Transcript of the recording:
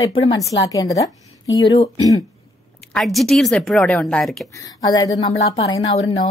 എപ്പോഴും മനസ്സിലാക്കേണ്ടത് ഈ ഒരു അഡ്ജക്റ്റീവ്സ് എപ്പോഴും അവിടെ ഉണ്ടായിരിക്കും. അതായത് നമ്മൾ ആ പറയുന്ന ആ ഒരു